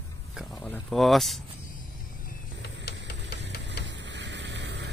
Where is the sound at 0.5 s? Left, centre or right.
Centre.